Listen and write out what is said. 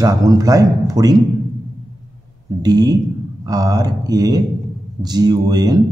Dragon fly ফড়িং, DRAGON।